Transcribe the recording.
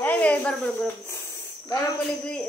बरोबर बरोबर बरोबर.